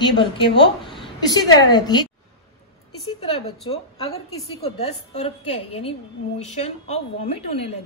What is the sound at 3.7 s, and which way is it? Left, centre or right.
A woman's voice, centre.